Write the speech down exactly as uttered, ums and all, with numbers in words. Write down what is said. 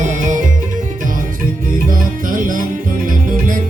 దాచితివా తలాంతులను.